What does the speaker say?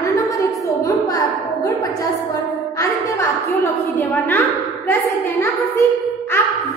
Number 149 પર આ રીતે વાક્યો લખી દેવાના રહેશે. તેના પરથી આપ.